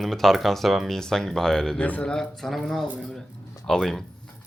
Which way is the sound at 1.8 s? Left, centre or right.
Left.